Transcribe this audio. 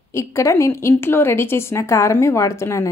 ఇక్కడ నేను ఇంట్లో రెడీ చేసిన కారమే వాడుతున్నాను.